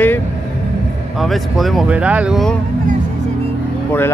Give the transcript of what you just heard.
A ver si podemos ver algo por el